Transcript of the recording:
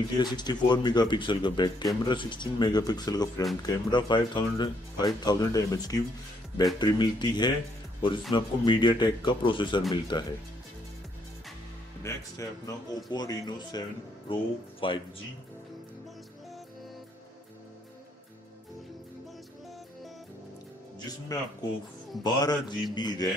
मिलती है, 64 मेगापिक्सल का back camera, 16 megapixel का front camera, 5000 mAh की बैटरी मिलती है और इसमें आपको मीडियाटेक का प्रोसेसर मिलता है। नेक्स्ट है अपना Oppo Reno 7 Pro 5G, जिसमें आपको 12 GB।